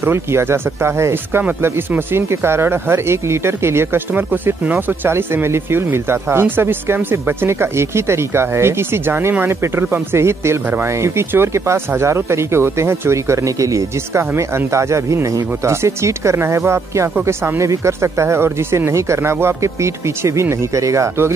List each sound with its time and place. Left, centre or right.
0.0 s speech: right
4.1 s speech: right